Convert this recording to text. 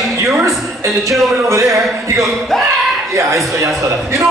Yours and the gentleman over there, he goes, ah! Yeah, I saw that. You know.